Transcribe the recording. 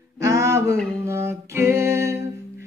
I will not give.